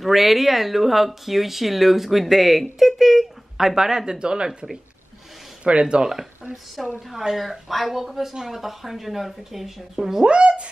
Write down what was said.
Ready, and look how cute she looks with the titi. I bought it at the Dollar Tree for $1. I'm so tired. I woke up this morning with 100 notifications. What?